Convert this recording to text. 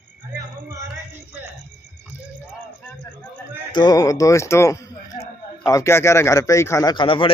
तो दोस्तों आप क्या कह रहे हैं, घर पे ही खाना खाना पड़े।